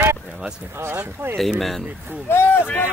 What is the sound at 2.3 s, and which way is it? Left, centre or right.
Speech, left.